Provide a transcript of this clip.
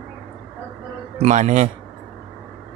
माने।